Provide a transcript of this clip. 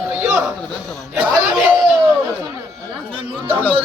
ஐயோ. 150.